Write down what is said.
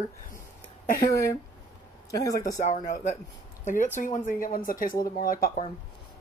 Anyway, I think it's like the sour note that like you get sweet ones and you get ones that taste a little bit more like popcorn.